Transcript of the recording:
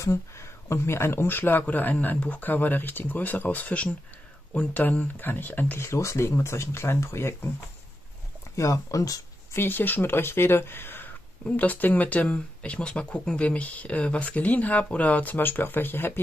Und mir einen Umschlag oder ein Buchcover der richtigen Größe rausfischen. Und dann kann ich eigentlich loslegen mit solchen kleinen Projekten. Ja, und wie ich hier schon mit euch rede, das Ding mit dem, ich muss mal gucken, wem ich was geliehen habe oder zum Beispiel auch welche Happy